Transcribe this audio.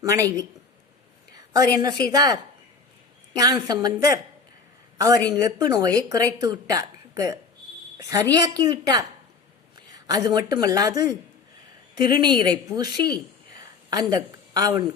மனைவி. அவர் என்ன செய்தார்? ஞானசம்பந்தர் அவரின் வெப்பு நோயை குறைத்து விட்டார், சரியாக்கி விட்டார். அது மட்டுமல்லாது திருநீரை பூசி அந்த அவன்